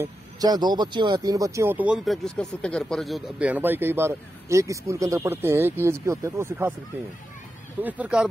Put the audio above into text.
चाहे दो बच्चे हो या तीन बच्चे हो तो वो भी प्रैक्टिस कर सकते हैं घर पर। जो बहन भाई कई बार एक ही स्कूल के अंदर पढ़ते हैं, एक ही एज के होते हैं, तो वो सिखा सकते हैं। तो इस प्रकार।